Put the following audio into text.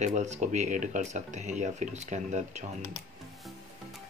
Tables को भी add कर सकते हैं, या फिर उसके अंदर जो हम।